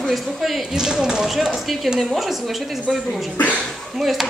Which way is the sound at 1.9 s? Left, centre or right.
Centre.